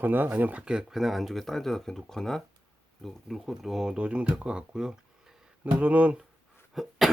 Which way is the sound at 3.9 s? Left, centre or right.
Centre.